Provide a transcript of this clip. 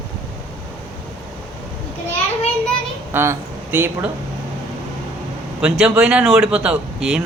ఇక్కడ ఏడపోయిందని. తీ ఇప్పుడు. కొంచెం పోయినా నువ్వు ఓడిపోతావు. ఏం?